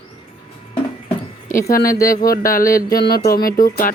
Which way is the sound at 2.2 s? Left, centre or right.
Left.